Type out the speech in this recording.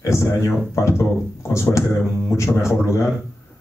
Este año parto con suerte de un mucho mejor lugar.